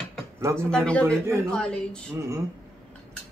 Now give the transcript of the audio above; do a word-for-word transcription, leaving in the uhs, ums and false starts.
Sa Lagi meron ganito yun, tabi-tabi ng no? college. Mm-hmm.